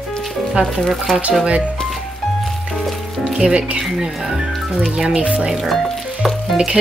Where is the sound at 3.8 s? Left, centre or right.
Centre.